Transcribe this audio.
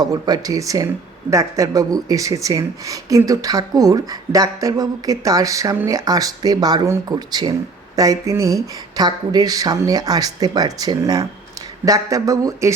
খবর পাঠিয়েছেন, ডাক্তারবাবু এসেছেন, কিন্তু ঠাকুর ডাক্তারবাবুকে তার সামনে আসতে বারণ করছেন, তাই তিনি ঠাকুরের সামনে আসতে পারছেন না। ডাক্তারবাবু।